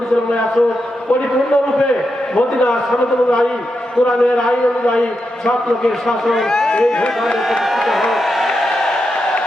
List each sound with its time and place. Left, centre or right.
4.0 s a man's voice: centre
6.3 s a man's voice: centre
6.7 s speech: left
7.7 s a sound: centre